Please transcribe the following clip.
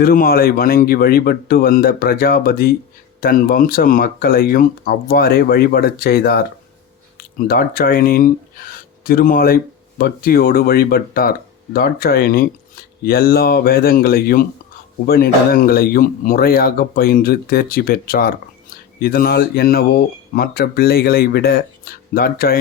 திருமாலை வணங்கி வழிபட்டு வந்த பிரஜாபதி தன் வம்ச மக்களையும் அவ்வாறே வழிபடச் செய்தார். தாட்சாயணியும் திருமாலை பக்தியோடு வழிபட்டார். தாட்சாயணி எல்லா வேதங்களையும் உபநிடதங்களையும் முறையாகப் பயின்று தேர்ச்சி பெற்றார். இதனால் என்னவோ மற்ற பிள்ளைகளை விட.